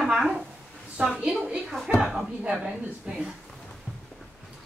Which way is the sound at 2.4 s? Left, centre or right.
Right.